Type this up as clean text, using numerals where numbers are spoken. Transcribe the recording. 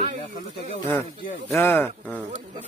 لا خلوه تجاوز. ها.